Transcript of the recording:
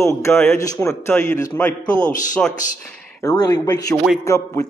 Guy, I just want to tell you this MyPillow sucks. It really makes you wake up with